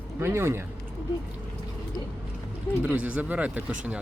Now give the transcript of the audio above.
Манюня. Друзі, забирайте кошенят.